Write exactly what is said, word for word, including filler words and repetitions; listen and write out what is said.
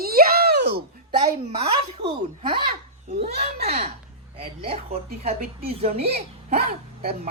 তাই মাত শুন হা, অ মা, এনে সতী সাবিত্ৰীজনী হা, তাই।